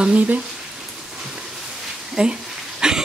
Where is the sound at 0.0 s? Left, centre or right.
Right.